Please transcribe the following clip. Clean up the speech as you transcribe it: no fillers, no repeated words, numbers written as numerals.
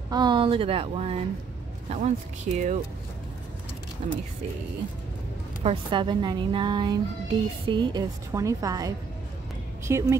Oh, look at that one. That one's cute. Let me see. For $7.99. DC is 25. Cute.